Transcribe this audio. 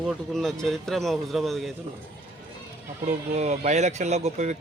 పోగొట్టుకున్న చరిత్ర మా హుజూరాబాద్కి అయితే ఉన్నది. అప్పుడు బై ఎలక్షన్లో గొప్ప వ్యక్తి.